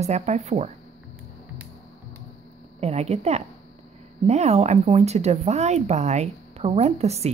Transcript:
That by 4. And I get that. Now I'm going to divide by parentheses.